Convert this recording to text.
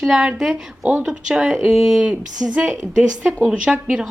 İlişkilerde oldukça size destek olacak bir